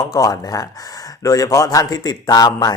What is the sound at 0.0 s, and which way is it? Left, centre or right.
A man's voice, left.